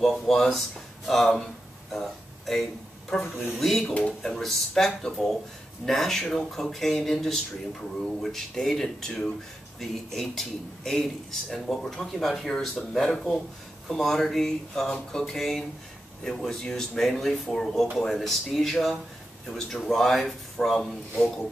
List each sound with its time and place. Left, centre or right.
0.0 s speech: centre
3.8 s speech: left
4.2 s a man's voice: centre
17.9 s a man's voice: centre